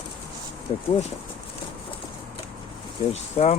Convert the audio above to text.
Також те ж саме.